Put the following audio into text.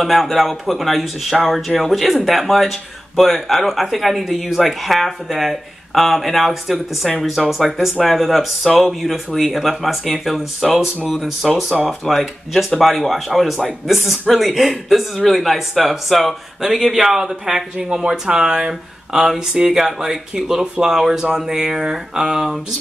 Amount that I will put when I use a shower gel, which isn't that much, but I think I need to use like half of that, and I'll still get the same results. Like, this lathered up so beautifully and left my skin feeling so smooth and so soft, like just the body wash. I was just like, this is really nice stuff. So let me give y'all the packaging one more time. You see it got like cute little flowers on there. Just